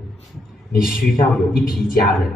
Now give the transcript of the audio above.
你需要有一批家人。